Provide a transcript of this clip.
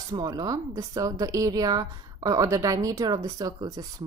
Smaller. The area or the diameter of the circles is smaller.